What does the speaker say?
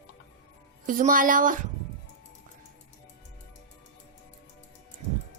Hızım hala var.